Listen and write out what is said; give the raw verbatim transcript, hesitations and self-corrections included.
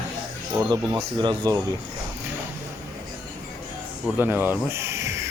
Orada bulması biraz zor oluyor. Burada ne varmış?